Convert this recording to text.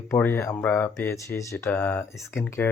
পরে আমরা পেয়েছি যেটা স্কিন কেয়ার।